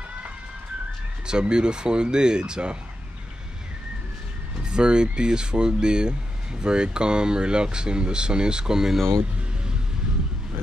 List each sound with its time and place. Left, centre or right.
1.2 s speech: right
4.6 s speech: right